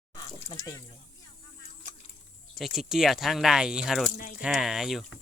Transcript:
มันเต็มเลย จักสิเกี่ยวทางใด หารถหาอยู่